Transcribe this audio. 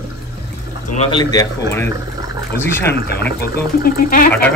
তোমরা খালি দেখো মানে পজিশনটা, মানে কত।